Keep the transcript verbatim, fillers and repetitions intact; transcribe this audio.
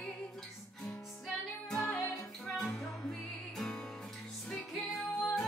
Standing right in front of me, speaking.